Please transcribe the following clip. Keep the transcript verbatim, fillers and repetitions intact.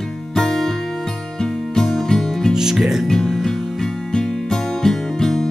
Skin.